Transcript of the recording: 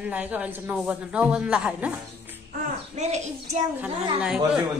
लागेको अहिले चाहिँ 9 बज्न लाग्यो होइन? मेरो इक्जाम खाना खान लागेको।